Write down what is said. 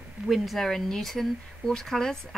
Winsor and Newton watercolours.